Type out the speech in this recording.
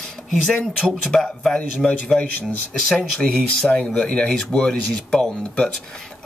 He's then talked about values and motivations. Essentially, he's saying that, you know, his word is his bond, but